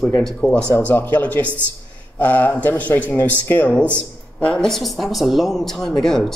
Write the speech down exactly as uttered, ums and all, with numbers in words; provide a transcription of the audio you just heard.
We're going to call ourselves archaeologists, uh, and demonstrating those skills. Uh, and this was, that was a long time ago.